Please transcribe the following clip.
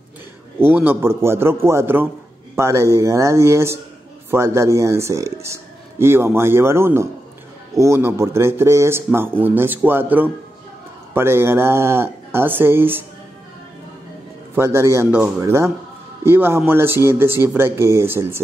1 por 4, 4. Para llegar a 10 faltarían 6. Y vamos a llevar 1. 1 por 3, 3, más 1 es 4. Para llegar a 6 faltarían 2, ¿verdad? Y bajamos la siguiente cifra, que es el 0.